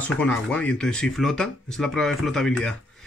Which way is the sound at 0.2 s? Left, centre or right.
Centre.